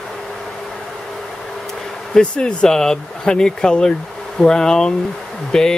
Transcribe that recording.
This is a honey-colored brown bay.